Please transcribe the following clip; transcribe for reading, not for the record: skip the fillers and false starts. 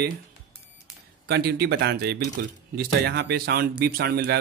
Continuity बताना चाहिए बिल्कुल, जिस तरह यहाँ पे sound beep sound मिल रहा है।